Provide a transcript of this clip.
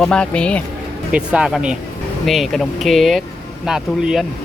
มากมี พิซซ่าก็มี นี่ขนมเค้กหน้าทุเรียน